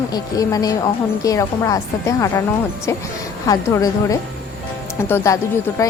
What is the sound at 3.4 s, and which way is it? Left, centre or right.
A woman's voice, centre.